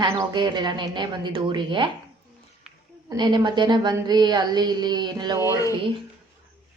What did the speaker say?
ನಾನು ಹೋಗೇ ಇರಲಿಲ್ಲ. ನಿನ್ನೆ ಬಂದಿದ್ದು ಊರಿಗೆ. ನಿನ್ನೆ ಮಧ್ಯಾಹ್ನ ಬಂದ್ವಿ. ಅಲ್ಲಿ ಇಲ್ಲಿ ಏನೆಲ್ಲ ಹೋದ್ವಿ.